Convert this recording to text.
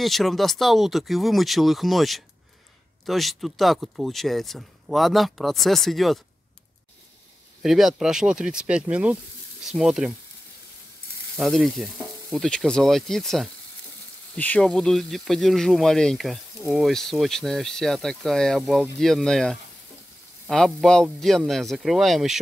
Вечером достал уток и вымочил их ночь. То есть тут так вот получается. Ладно, процесс идет. Ребят, прошло 35 минут. Смотрим. Смотрите, уточка золотится. Еще буду, подержу маленько. Ой, сочная вся такая, обалденная. Обалденная. Закрываем еще.